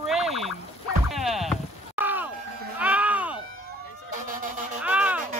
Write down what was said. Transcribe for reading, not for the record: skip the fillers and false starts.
Rain. Yeah. Ow! Ow! Ow!